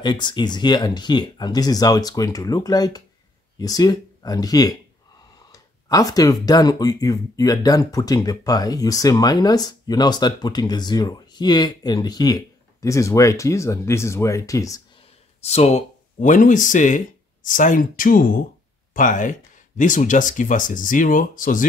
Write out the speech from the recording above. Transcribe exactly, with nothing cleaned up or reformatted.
X is here and here, and this is how it's going to look like, you see, and here. After you've done, you've, you are done putting the pi, you say minus, you now start putting the zero here and here. This is where it is, and this is where it is. So when we say sine two pi, this will just give us a zero. So zero.